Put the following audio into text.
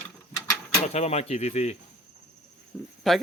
เราใช้ประมาณกี่ซีซี ใช้